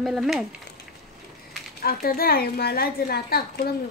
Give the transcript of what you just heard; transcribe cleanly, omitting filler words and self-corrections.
מלמד. אתה יודע, היא מעלה את זה לאתר, כולם.